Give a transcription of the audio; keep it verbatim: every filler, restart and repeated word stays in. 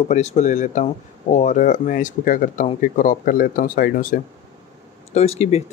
ऊपर इसको ले लेता हूँ और मैं इसको क्या करता हूँ कि क्रॉप कर लेता हूँ साइडों से। तो इसकी बेहतर।